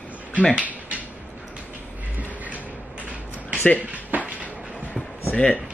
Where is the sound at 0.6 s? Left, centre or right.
Right.